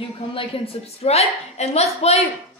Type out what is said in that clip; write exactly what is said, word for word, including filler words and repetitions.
You come like and subscribe, and let's play.